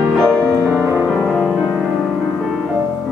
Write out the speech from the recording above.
(no speech)